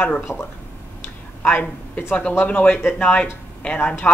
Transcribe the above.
Republic. It's like 11:08 at night, and I'm tired.